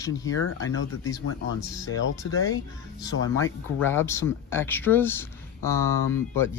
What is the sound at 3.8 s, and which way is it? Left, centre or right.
Speech, centre.